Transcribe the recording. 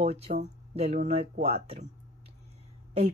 8, del 1 al 4. El